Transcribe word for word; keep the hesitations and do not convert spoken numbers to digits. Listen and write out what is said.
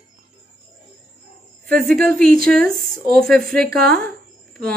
Physical features of Africa.